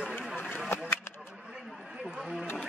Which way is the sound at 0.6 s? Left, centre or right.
Left.